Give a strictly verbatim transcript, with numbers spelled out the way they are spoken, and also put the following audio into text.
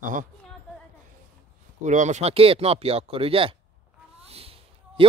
Aha. Kurva, most már két napja akkor, ugye? Jó.